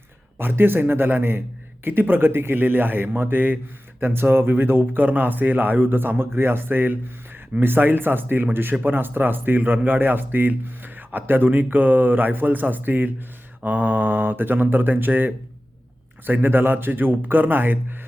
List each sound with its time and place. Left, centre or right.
0.3 s a man's voice: right